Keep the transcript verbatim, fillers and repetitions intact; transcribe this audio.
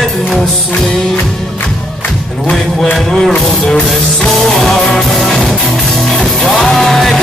We'll sleep and wake when we're older and slower. Bye.